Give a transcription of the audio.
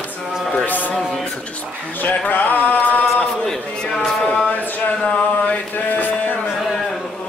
They're singing, so just pan It's not full yet. Someone is full.